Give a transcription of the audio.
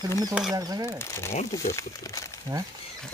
କ'ଣ ତୁ କ୍ୟାଚ୍ କରୁଛୁ?